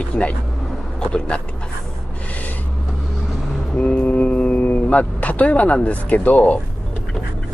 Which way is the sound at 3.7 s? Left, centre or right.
Left.